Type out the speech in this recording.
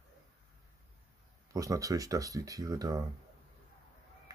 Bloß natürlich, dass die Tiere da.